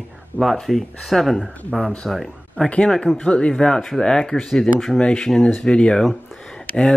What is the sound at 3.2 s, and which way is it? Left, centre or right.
Speech, left.